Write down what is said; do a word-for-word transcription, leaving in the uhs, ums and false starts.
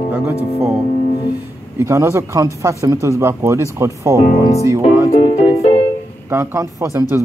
You are going to four. You can also count five semitones backward. This is called four on C. One, two, three, four. You can count four semitones.